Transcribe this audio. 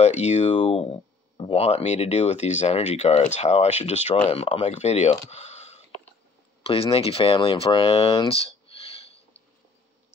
You want me to do with these energy cards, how I should destroy them. I'll make a video. Please and thank you, family and friends.